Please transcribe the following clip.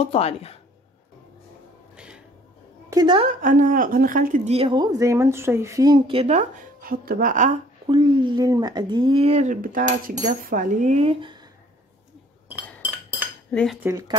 احطه عليها كده. أنا نخلت الدقيق اهو زي ما أنتم شايفين كده. أحط بقى كل المقادير بتاعه الجاف عليه، ريحه.